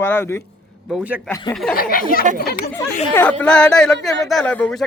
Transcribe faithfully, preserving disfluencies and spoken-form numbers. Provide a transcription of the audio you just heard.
लावतोय, बघू शकता. आपला डायलॉग फेमस झाला, बघू शकता.